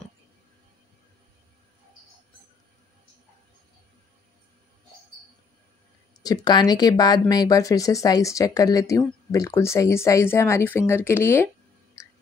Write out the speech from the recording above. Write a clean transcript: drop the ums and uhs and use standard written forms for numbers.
चिपकाने के बाद मैं एक बार फिर से साइज़ चेक कर लेती हूँ। बिल्कुल सही साइज़ है हमारी फिंगर के लिए।